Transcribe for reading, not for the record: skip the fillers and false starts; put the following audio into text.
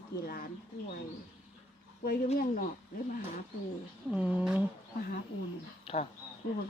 กี่หลานป่วย ป่วยอยู่เวียงนอกเลยมาหาปู่ อืม มาหาปู่นี่ ค่ะ ปู่